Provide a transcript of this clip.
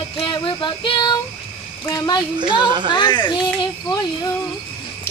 I care about you. Grandma, you know I'm here for you.